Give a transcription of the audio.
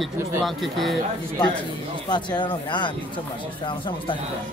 È giusto anche che gli spazi erano grandi, insomma, siamo stati bene.